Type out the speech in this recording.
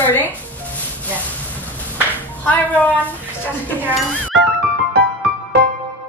Recording? Yeah. Hi everyone, Jessica here.